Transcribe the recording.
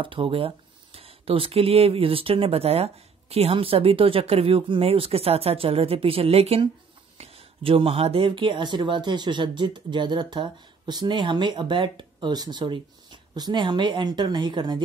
हो गया। तो उसके लिए युधिष्ठिर ने बताया कि हम सभी तो चक्रव्यूह में उसके साथ साथ चल रहे थे पीछे, लेकिन जो महादेव के आशीर्वाद से सुसज्जित जयद्रथ था उसने हमें उसने हमें एंटर नहीं करने दिया।